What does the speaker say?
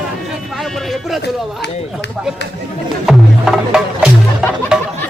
வாய போடுற, எப்படிடா சொல்லுவாவா?